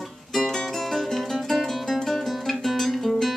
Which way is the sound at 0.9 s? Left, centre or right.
Centre.